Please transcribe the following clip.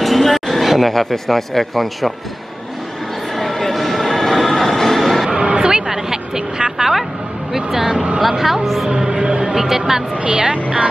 And they have this nice aircon shop. So we've had a hectic half hour. We've done Blumhouse, the Dead Man's Pier, and